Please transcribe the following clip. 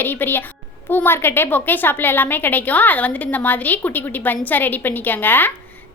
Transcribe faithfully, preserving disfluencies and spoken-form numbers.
பெரிய பெரிய பூ மார்க்கெட்டு, பொக்கே ஷாப்பில் எல்லாமே கிடைக்கும். அதை வந்துட்டு இந்த மாதிரி குட்டி குட்டி பஞ்சாக ரெடி பண்ணிக்கோங்க.